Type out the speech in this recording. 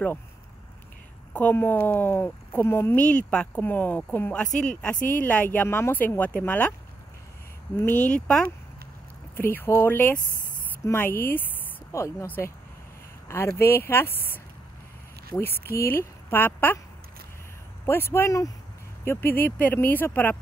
Como milpa, como así la llamamos en Guatemala. Milpa, frijoles, maíz, no sé, arvejas, güisquil, papa. Pues bueno, yo pedí permiso para